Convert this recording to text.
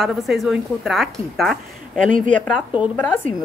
Vocês vão encontrar aqui, tá? Ela envia pra todo o Brasil.